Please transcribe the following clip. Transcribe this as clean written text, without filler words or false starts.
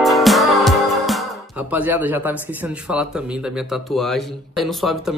Rapaziada, já tava esquecendo de falar também da minha tatuagem. Aí no suave também.